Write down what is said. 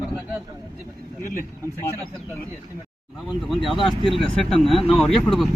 ಇರಲಿ. ನಾವು ಒಂದು ಯಾವುದೋ ಆಸ್ತಿ ಇರಲಿ, ಅಸೆಟನ್ನು ನಾವು ಅವ್ರಿಗೆ ಕೊಡಬೇಕು.